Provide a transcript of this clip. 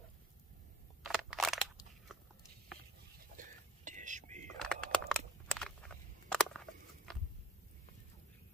Dish me up.